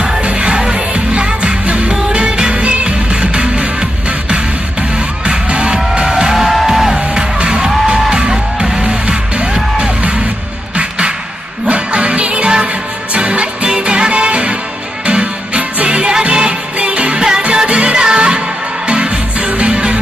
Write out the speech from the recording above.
아직도 모르겠니? 이런 정말 대단해. 아찔하게 내게 빠져들어. 수백만.